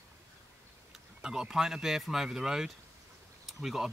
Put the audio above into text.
I got a pint of beer from over the road. We got a